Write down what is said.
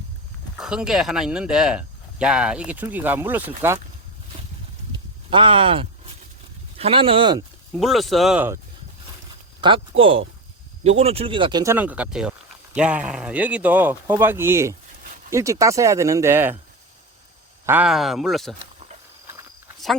큰 게 하나 있는데, 야, 이게 줄기가 물렀을까? 아, 하나는 물렀어 갖고 요거는 줄기가 괜찮은 것 같아요. 야, 여기도 호박이 일찍 따서야 되는데, 아, 물렀어.